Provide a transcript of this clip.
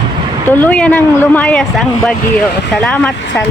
Tuluyan ng lumayas ang bagyo. Salamat sa